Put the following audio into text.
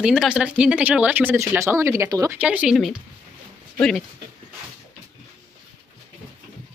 İndi qarışdıraraq yenidən təkrar olaraq kiməsə də düşə bilər sual. Ona görə diqqətli oluruq. Gəlir Hüseyn Ümid. Buyur Ümid.